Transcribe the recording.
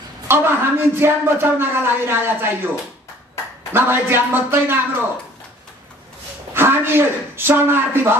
अब हामी ज्यान बचाउनका लागि राजा चाहियो, नभए ज्यान बच्दैन हाम्रो। हामी शरणार्थी।